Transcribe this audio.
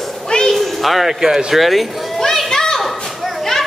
Wait. All right, guys, ready? Wait, no! Not